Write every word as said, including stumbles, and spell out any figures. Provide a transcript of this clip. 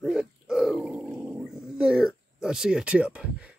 Right, oh, there. I see a tip.